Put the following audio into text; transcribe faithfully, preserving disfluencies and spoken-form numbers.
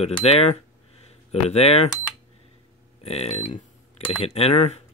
Go to there, go to there, and gonna hit enter.